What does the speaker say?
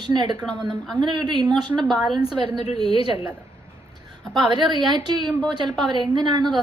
എടുക്കണമെന്നും അങ്ങനെ ഒരു ഇമോഷണൽ ബാലൻസ് വരുന്നൊരു ഏജ് അല്ലത്. അപ്പോൾ അവരെ റിയാക്ട് ചെയ്യുമ്പോൾ ചിലപ്പോൾ അവരെങ്ങനെയാണ്